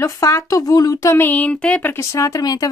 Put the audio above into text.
L'ho fatto volutamente perché sennò altrimenti.